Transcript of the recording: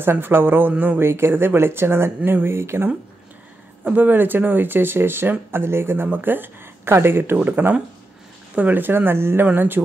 സൺഫ്ലവറോ ഒന്നും ഉപയോഗിക്കരുത്, വെളിച്ചെണ്ണ തന്നെ ഉപയോഗിക്കണം. അപ്പോൾ വെളിച്ചെണ്ണ ഒഴിച്ച ശേഷം അതിലേക്ക് നമുക്ക് കടുകിട്ട് കൊടുക്കണം. അപ്പോൾ വെളിച്ചെണ്ണ നല്ലവണ്ണം.